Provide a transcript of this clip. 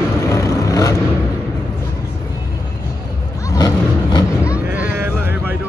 Yeah, look, everybody doing.